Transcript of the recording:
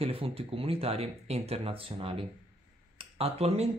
Le fonti comunitarie e internazionali. Attualmente.